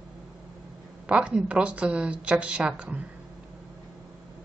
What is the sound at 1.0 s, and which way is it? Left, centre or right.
Speech, centre.